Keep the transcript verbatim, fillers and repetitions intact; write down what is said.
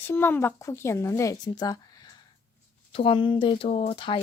십만 박 후기였는데 진짜 도안들도 다.